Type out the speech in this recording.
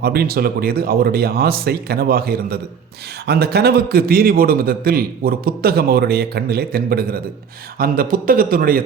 அப்படின்னு சொல்லக்கூடியது அவருடைய ஆசை கனவாக இருந்தது. அந்த கனவுக்கு தீனி போடும் விதத்தில் ஒரு புத்தகம் அவருடைய கண்ணிலே தென்படுகிறது. அந்த புத்தகத்தினுடைய